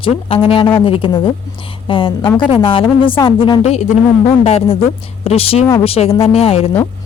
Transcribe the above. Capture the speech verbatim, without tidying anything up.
അങ്ങനെയാണ് വന്നിരിക്കുന്നത്. നമുക്കറിയാം, നാലും അഞ്ചും സ്ഥാനത്തിന് വേണ്ടി ഇതിനു മുമ്പ് ഉണ്ടായിരുന്നത് ഋഷിയും അഭിഷേകും തന്നെയായിരുന്നു.